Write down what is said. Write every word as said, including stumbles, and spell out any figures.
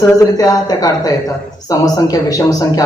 सहजरित्या त्या काढता येतात. समसंख्या, विषमसंख्या.